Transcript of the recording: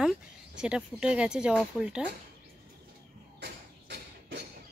সেটা ফুটে গেছে জবা ফুলটা।